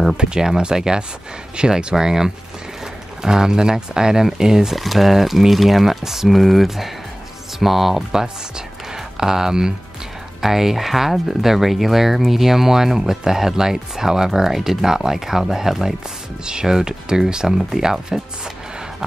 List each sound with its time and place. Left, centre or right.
0.2 s speech: centre